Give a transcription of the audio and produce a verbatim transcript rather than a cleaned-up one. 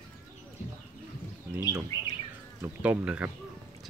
นี่นม นมต้มนะครับ